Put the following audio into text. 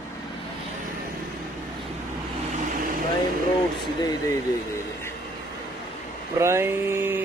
Prime roads ಇದೆ ಇದೆ ಇದೆ ಇದೆ ಇದೆ. ಪ್ರೈಮ್.